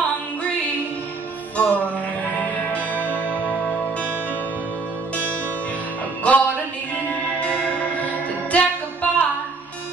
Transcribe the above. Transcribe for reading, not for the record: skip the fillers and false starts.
Hungry for. I'm gonna need the deck of.